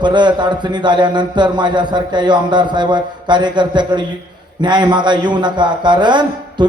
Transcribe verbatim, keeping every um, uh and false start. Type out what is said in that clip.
परत अडचणीत आल्यानंतर माझ्यासारख्या यो आमदार साहेब कार्यकर्त्याकडे न्याय मागा येऊ नका, कारण तुम्ही.